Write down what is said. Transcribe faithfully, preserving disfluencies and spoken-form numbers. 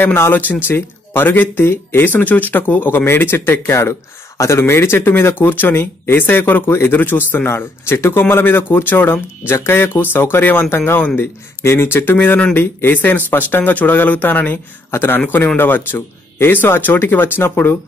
ఆలోచించి పరుగెత్తి యేసును చూచుటకు ఒక మేడి చెట్టు ఎక్కాడు. అతడు మేడి చెట్టు మీద కూర్చొని యేసయ్య కొరకు ఎదురు చూస్తున్నాడు. చెట్టు కొమ్మల మీద కూర్చోవడం జక్కయ్యకు సౌకర్యవంతంగా ఉంది. నేను ఈ చెట్టు మీద నుండి యేసయ్యను స్పష్టంగా చూడగలుగుతానని అతను అనుకుని ఉండవచ్చు. యేసు ఆ చోటికి వచ్చినప్పుడు.